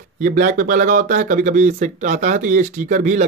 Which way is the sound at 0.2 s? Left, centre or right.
Right.